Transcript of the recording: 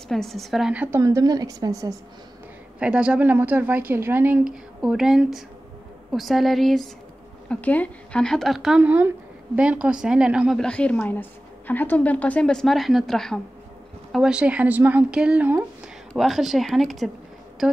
Expenses، فراح نحطه من ضمن ال expenses. فإذا جاب لنا motor vehicle running و rent و salaries، okay، حنحط ارقامهم بين قوسين لأن هم بالاخير minus، حنحطهم بين قوسين بس ما راح نطرحهم. أول شي حنجمعهم كلهم، واخر شي حنكتب.